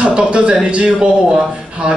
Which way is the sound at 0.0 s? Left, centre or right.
Right.